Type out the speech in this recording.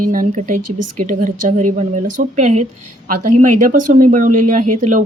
नानकटाईची बिस्किटं घरच्या घरी बनवायला सोपे आहेत. आता ही मैद्यापासून मी बनवलेली आहेत.